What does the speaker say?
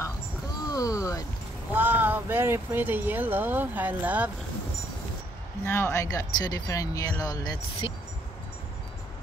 Good. Wow, very pretty yellow. I love. Now I got two different yellow. Let's see.